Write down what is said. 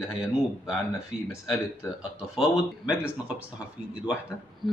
هينوب عنا في مسألة التفاوض. مجلس نقابة الصحفيين ايد واحدة.